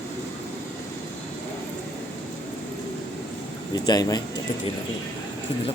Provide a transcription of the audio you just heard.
ดีใจไหมจะไปถึงแล้วพี่ขึ้นแล้ว.